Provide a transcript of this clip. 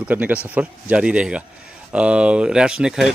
करने का सफ़र जारी रहेगा। रैट स्नेक है।